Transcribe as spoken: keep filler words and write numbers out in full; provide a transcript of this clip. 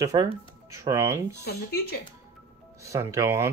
Christopher, Trunks. From the future. Son Gohan.